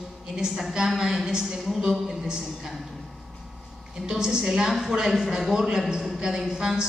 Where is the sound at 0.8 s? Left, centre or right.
Centre.